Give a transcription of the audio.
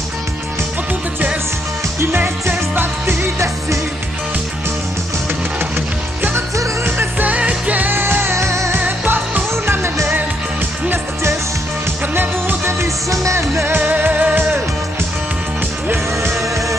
Odlutaćeš i nećeš znati gde si. Kada crne senke padnu na mene, nestaćeš kad ne bude više mene.